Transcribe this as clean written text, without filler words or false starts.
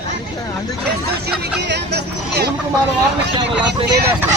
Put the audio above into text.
उनको मालूम आपने क्या बोला, आपने नहीं।